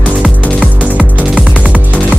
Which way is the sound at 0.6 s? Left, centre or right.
Right.